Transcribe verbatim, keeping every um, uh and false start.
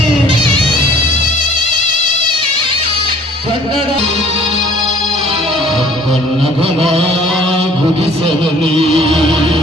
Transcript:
ಕನ್ನಡ ಅಪ್ಪನ್ನ ಗುಣ ಗುಡಿಸಲಲಿ.